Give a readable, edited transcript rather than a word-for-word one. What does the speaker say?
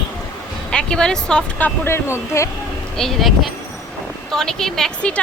একেবারে সফট কাপড়ের মধ্যে। এই যে দেখেন, তো অনেকেই ম্যাক্সিটা